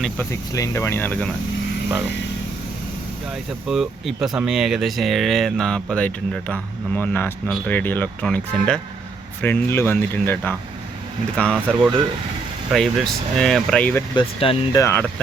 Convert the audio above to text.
ഇപ്പോൾ 6 ലൈനിന്റെ പണി നടക്കുന്ന ഭാഗം. ഗായ്സ്, അപ്പോൾ ഇപ്പോൾ സമയം ഏകദേശം 7:40 ആയിട്ടുണ്ട് കേട്ടോ. നമ്മൾ നാഷണൽ റേഡിയോ ഇലക്ട്രോണിക്സിന്റെ ഫ്രണ്ടിൽ വന്നിട്ടുണ്ട് കേട്ടോ. ഇത് കാസർഗോഡ് പ്രൈവറ്റ് ബസ് സ്റ്റാൻഡിന്റെ അടുത്ത്.